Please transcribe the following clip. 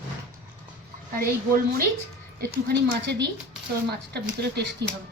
আর এই গোলমরিচ একটুখানি মাছে দিই, তবে মাছটা ভিতরে টেস্টি হবে।